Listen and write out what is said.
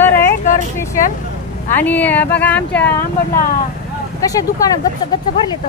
कर आहे, कर स्पेशल. आणि बघा, आमच्या अंबडला कसे दुकानं गच्च गच्च भरले तर.